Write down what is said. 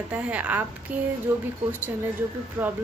है आपके जो भी क्वेश्चन है, जो भी प्रॉब्लम।